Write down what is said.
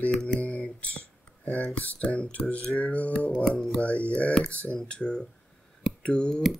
Limit x tend to 0 1 by x into 2.